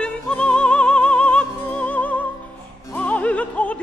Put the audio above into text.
Entrato, alto.